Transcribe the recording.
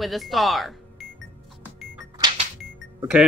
With a star. Okay,